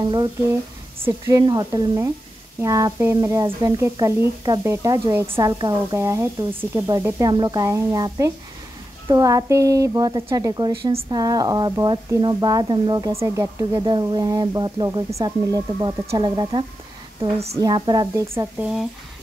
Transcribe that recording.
बेंगलोर के citrine hotel में। यहाँ पे मेरे हस्बैंड के कलीग का बेटा जो 1 साल का हो गया है, तो उसी के बर्थडे पे हम लोग आए हैं यहाँ पे। तो आते ही बहुत अच्छा डेकोरेशंस था और बहुत दिनों बाद हम लोग ऐसे गेट टुगेदर हुए हैं, बहुत लोगों के साथ मिले तो बहुत अच्छा लग रहा था। तो यहाँ पर आप देख सकते हैं।